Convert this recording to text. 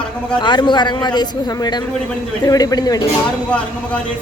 ஆறுமுக அரங்கமா தேசிக சுவாமியிடம் திருவடி பணிந்து வேண்டுகிறேன். ஆறுமுக அரங்கமகா.